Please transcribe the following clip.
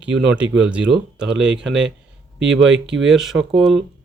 Q not equal 0। তাহলে এখানে P by Q এর সকল